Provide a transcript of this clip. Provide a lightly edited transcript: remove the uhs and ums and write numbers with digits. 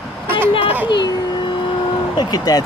I love you. Look at that.